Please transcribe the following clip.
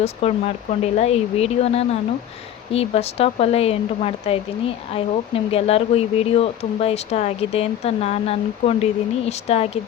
ವೀಡಿಯೋಸ್ಗಳು ಮಾಡ್ಕೊಂಡಿಲ್ಲ. ಈ ವಿಡಿಯೋನ ನಾನು ಈ ಬಸ್ ಸ್ಟಾಪಲ್ಲೇ ಎಂಡ್ ಮಾಡ್ತಾಯಿದ್ದೀನಿ. I hope ನಿಮಗೆಲ್ಲರಿಗೂ ಈ ವಿಡಿಯೋ ತುಂಬ ಇಷ್ಟ ಆಗಿದೆ ಅಂತ ನಾನು ಅಂದ್ಕೊಂಡಿದ್ದೀನಿ. ಇಷ್ಟ ಆಗಿದ್ದರೆ.